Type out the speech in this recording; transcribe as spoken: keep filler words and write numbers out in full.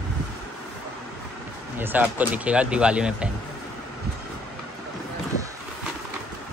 ये सब आपको दिखेगा दिवाली में पहन।